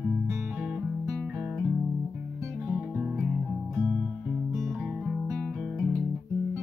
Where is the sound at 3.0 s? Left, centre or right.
Centre.